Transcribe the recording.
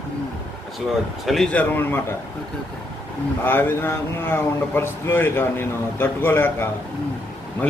అసలు చలి జ్వరం అనమాట. ఆ విధంగా ఉన్న పరిస్థితిలో ఇక నేను తట్టుకోలేక మళ్ళీ.